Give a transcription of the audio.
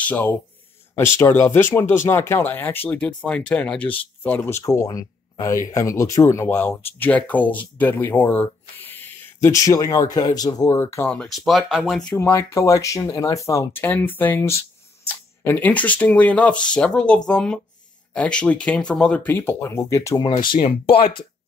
So I started off. This one does not count. I actually did find 10. I just thought it was cool, and I haven't looked through it in a while. It's Jack Cole's Deadly Horror, The Chilling Archives of Horror Comics. But I went through my collection, and I found 10 things. And interestingly enough, several of them actually came from other people, and we'll get to them when I see them. But